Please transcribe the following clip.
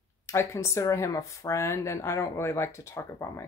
I consider him a friend, and I don't really like to talk about my